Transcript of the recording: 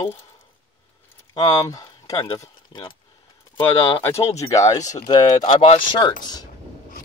Kind of, you know. But I told you guys that I bought shirts.